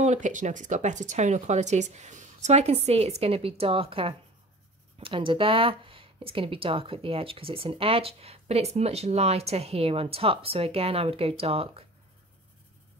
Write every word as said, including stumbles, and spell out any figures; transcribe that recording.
Smaller picture now because it's got better tonal qualities. So I can see it's gonna be darker under there. It's gonna be darker at the edge because it's an edge, but it's much lighter here on top. So again, I would go dark.